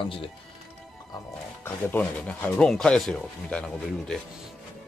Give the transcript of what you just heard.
じで、かけとんやけどね、はよローン返せよ、みたいなこと言うて。